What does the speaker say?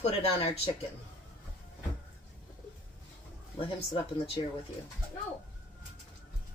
Put it on our chicken. Let him sit up in the chair with you. No.